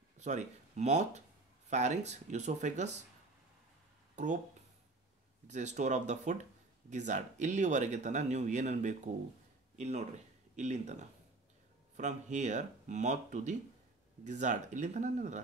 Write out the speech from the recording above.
Sorry, mouth, pharynx, oesophagus, crop, it's a store of the food, gizzard. ಇಲ್ಲಿವರೆಗೆ ತನಕ ನೀವು ಏನನ್ಬೇಕು? ಇಲ್ಲಿ ನೋಡ್ರಿ, ಇಲ್ಲಿಂದ ತನ, from here mouth to the gizzard, ಇಲ್ಲಿಂದ ತನ.